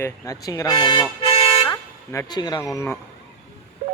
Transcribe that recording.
நச்சுங்கிறாங்க ஒன்றும். நச்சுங்கிறாங்க ஒன்றும்.